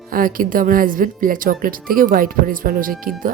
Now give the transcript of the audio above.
কিন্তু আমার husband black চকলেটের থেকে হোয়াইট ফরেস্ট ভালোবাসে, কিন্তু।